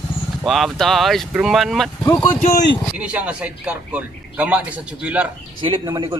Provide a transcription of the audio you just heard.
Wow, tayo, Superman man. Go Joy! Kini siya nga sidecar call. Gama ni sa tubular. Silip naman ni Kol.